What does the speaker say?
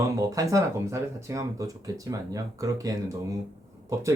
뭐 판사나 검사를 사칭하면 더 좋겠지만요. 그렇기에는 너무 법적.